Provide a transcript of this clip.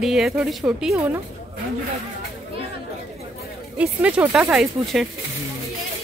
है थोड़ी छोटी हो ना, इसमें छोटा साइज पूछे।